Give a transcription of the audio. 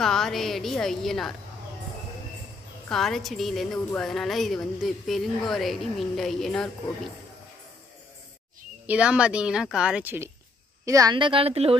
காரையடி ஐயனார் காரச்செடியிலேருந்து உருவாதனால இது வந்து பெருங்காரையடி மிண்ட ஐயனார் கோவில். இதான் பார்த்தீங்கன்னா காரச்செடி. இது அந்த காலத்தில்.